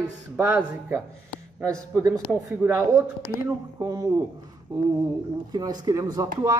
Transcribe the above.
Básica, nós podemos configurar outro pino como o que nós queremos atuar.